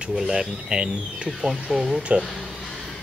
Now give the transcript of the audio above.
211N 2.4 rotor.